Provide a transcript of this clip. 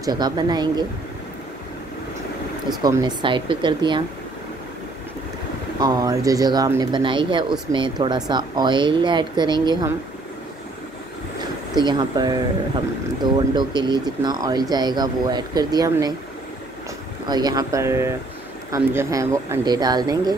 जगह बनाएंगे। इसको हमने साइड पे कर दिया और जो जगह हमने बनाई है उसमें थोड़ा सा ऑयल ऐड करेंगे हम। तो यहाँ पर हम 2 अंडों के लिए जितना ऑयल जाएगा वो ऐड कर दिया हमने। और यहाँ पर हम जो हैं वो अंडे डाल देंगे।